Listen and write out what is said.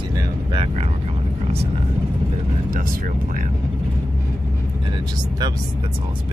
See now in the background we're coming across in a bit of an industrial plant, and it just, that's all it's